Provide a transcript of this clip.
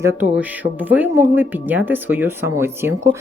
Для того, щоб ви могли підняти свою самооцінку.